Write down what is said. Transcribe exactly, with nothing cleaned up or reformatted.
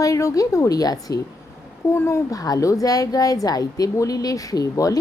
রোগে ধরিয়াছে। কোনো ভালো জায়গায় যাইতে বলিলে সে বলে।